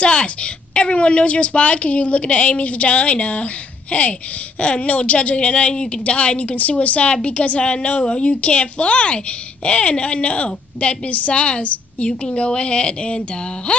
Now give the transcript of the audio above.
Besides, everyone knows you're a spy because you're looking at Amy's vagina. Hey, I'm no judge, and you can die and you can suicide because I know you can't fly. And I know that besides, you can go ahead and die.